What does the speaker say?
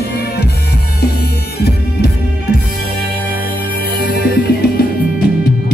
(no speech)